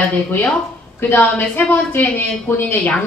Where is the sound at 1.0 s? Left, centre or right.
Left.